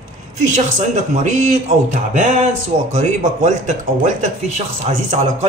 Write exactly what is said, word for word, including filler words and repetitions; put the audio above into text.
في شخص عندك مريض أو تعبان، سواء قريبك، والدتك أو والدتك، في شخص عزيز على قلبك.